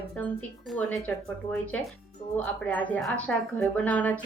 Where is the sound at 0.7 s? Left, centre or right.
Centre.